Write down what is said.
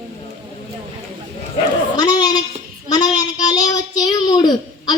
మన వెనకాలే వచ్చేవి మూడు. అవి.